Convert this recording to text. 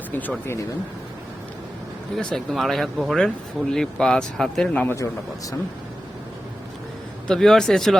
Screenshot দিয়ে নেবেন, ঠিক আছে? একদম 2.5 হাত বহরের ফুললি 5 হাতের নামাজি ওড়না পাচ্ছেন। তো ভিউয়ার্স, এ ছিল।